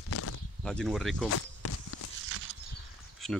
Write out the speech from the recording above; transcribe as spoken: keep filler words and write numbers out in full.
غادي نوريكم شنو.